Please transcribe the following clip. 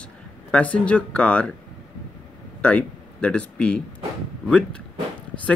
Passenger car type, that is P, with